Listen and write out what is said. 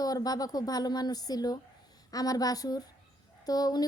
ওর বাবা খুব ভালো মানুষ ছিল, আমার বাসুর। তো উনি।